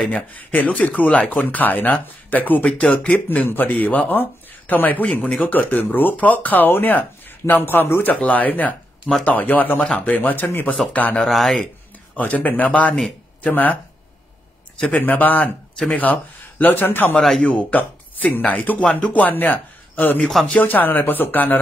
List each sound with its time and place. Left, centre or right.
0.0 s speech: left
1.3 s speech: left
2.8 s speech: left
3.1 s speech: left
8.1 s speech: left
9.8 s speech: left
10.0 s speech: left
11.1 s speech: centre
12.2 s speech: left
14.9 s speech: left
17.1 s speech: centre
17.4 s speech: left